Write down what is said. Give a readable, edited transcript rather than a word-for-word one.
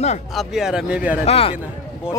ना? आप भी आ रहा, मैं भी आ रहा, देखिए ना।